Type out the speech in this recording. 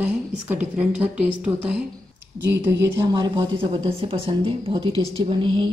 है, इसका डिफरेंट सा टेस्ट होता है जी। तो ये थे हमारे बहुत ही ज़बरदस्त से पसंद है, बहुत ही टेस्टी बने हैं।